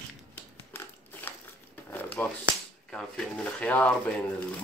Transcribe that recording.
Box كان في عندنا خيار بين.